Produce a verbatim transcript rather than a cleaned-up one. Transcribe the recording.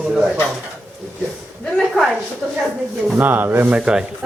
Вимикай, бо то грязне діло. На, вимикай.